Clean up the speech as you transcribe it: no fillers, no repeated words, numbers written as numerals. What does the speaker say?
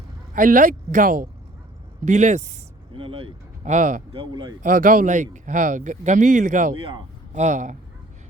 I like গাঁও, village. هنا like. হ্যাঁ। جو like. গাঁও লাইক, হ্যাঁ, গামিল গাঁও। طبيعة. হ্যাঁ।